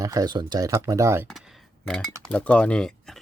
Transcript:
ใครสนใจทักมาได้ นะ แล้วก็นี่